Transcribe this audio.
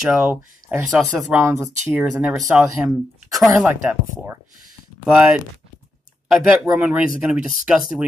Show. I saw Seth Rollins with tears. I never saw him cry like that before. But I bet Roman Reigns is going to be disgusted when